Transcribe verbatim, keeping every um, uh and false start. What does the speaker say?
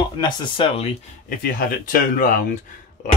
Not necessarily if you had it turned round.